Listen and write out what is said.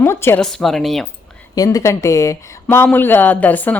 చిరస్మరణీయం. ఎందుకంటే మామూలుగా దర్శనం.